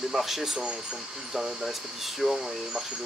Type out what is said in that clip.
Les marchés sont plus dans l'expédition et les marchés de